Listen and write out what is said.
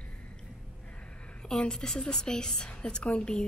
And this is the space that's going to be